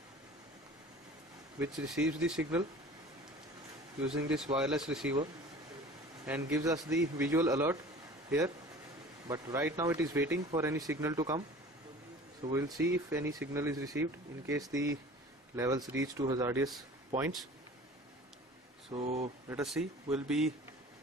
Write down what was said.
which receives the signal using this wireless receiver and gives us the visual alert here. But right now it is waiting for any signal to come. So we'll see if any signal is received in case the levels reach to hazardous points. So let us see. We'll be